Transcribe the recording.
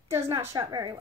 Does not shut very well.